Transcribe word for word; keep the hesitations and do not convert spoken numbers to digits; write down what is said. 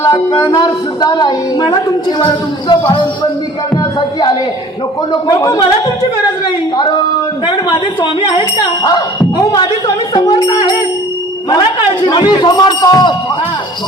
कळणार सुद्धा नाही. मला तुमची तेव्हा तुमचं बाळणपण मी करण्यासाठी आले. नको नको. नको, मला तुमची गरज नाही. कारण? कारण माझे स्वामी आहेत ना. हा? अहो, माझे स्वामी समर्थ आहेत, मला काळजी नाही. स्वामी समर्थ. हा.